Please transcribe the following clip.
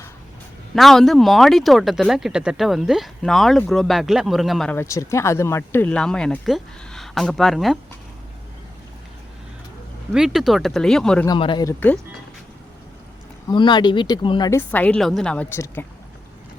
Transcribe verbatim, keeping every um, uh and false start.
நான் வந்து மாடி தோட்டத்தில் கிட்டத்தட்ட வந்து நாலு க்ரோ பேக்கில் முருங்கை மரம் வச்சுருக்கேன். அது மட்டும் இல்லாமல் எனக்கு அங்கே பாருங்கள், வீட்டு தோட்டத்துலேயும் முருங்கை மரம் இருக்குது. முன்னாடி வீட்டுக்கு முன்னாடி சைடில் வந்து நான் வச்சுருக்கேன்.